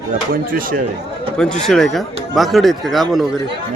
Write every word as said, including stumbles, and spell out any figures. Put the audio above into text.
पंचवीसशे आहे. पंचवीस शेळ्या आहे का? बाकड आहेत का गाभण वगैरे?